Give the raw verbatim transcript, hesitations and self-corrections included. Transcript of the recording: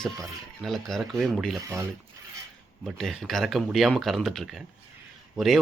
பாருங்கள், என்னால் கறக்கவே முடியல பால். பட்டு கறக்க முடியாமல் கறந்துட்டுருக்கேன். ஒரே.